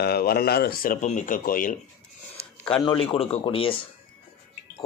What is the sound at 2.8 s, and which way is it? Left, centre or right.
Speech, left.